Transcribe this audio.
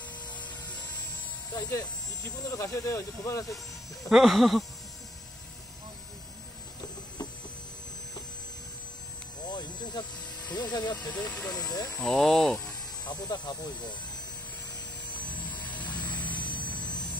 자, 이제 이 기분으로 가셔야 돼요. 이제 그만하세요. 인증샷, 동영상이야 제대로 찍었는데? 가보다 가보, 이거.